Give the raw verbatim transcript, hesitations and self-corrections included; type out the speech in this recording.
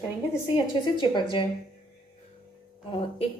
करेंगे जिससे ये अच्छे से चिपक जाए। और एक।